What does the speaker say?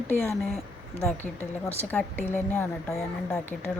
ഞാൻ ഇതാക്കിയിട്ടില്ല, കുറച്ച് കട്ടിയിൽ തന്നെയാണ് കേട്ടോ ഞാൻ ഉണ്ടാക്കിയിട്ടുള്ളത്.